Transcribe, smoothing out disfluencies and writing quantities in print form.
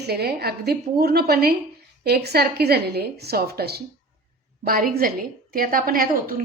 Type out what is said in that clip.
घेतलेले अगदी पूर्णपणे एकसारखी झालेली आहे, सॉफ्ट अशी बारीक झाली. ती आता आपण ह्यात ओतून.